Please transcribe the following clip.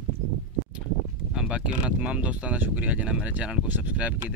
ہاں، باقی انہاں تمام دوستاں دا شکریہ جنہاں میرے چینل کوں سبسکرائب کیتے۔